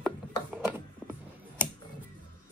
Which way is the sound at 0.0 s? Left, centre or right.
Centre.